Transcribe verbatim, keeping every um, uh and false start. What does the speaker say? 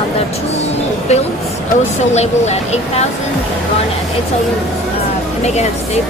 The two builds also labeled at eight thousand, can run at eight thousand uh, megahertz.